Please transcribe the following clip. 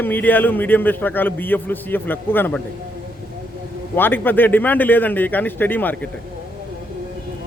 మీడియాలు, medium best రకాలు, బిఎఫ్లు, సిఎఫ్లు ఎక్కువ కనబడ్డాయి. వాటికి పెద్దగా డిమాండ్ లేదండి, కానీ స్టడీ మార్కెట్.